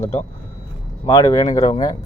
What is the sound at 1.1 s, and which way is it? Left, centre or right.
Speech, centre.